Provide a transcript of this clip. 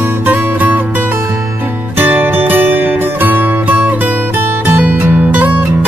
(no speech)